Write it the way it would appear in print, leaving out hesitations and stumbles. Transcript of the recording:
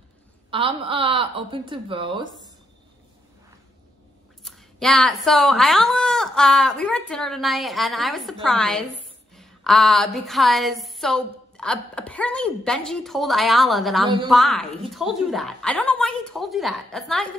I'm open to both. Yeah, so Ayala, we were at dinner tonight and I was surprised because apparently Benji told Ayala that I'm bi. He told you that. I don't know why he told you that. That's not even